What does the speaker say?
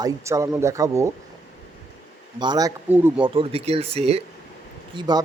Bike চালানো দেখাবো Barrackpore motor ভেহিকেলসে কীভাবে।